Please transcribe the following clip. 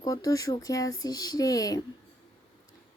কত সুখে আছিস রে।